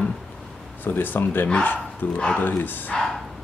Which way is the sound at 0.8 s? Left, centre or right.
Left.